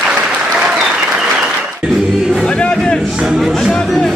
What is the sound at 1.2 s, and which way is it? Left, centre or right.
Choir, centre.